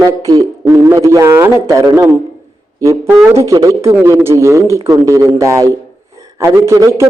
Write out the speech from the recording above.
உனக்கு நிம்மதியான தருணம் எப்போது கிடைக்கும் என்று ஏங்கிக் கொண்டிருந்தாய். அது கிடைக்க.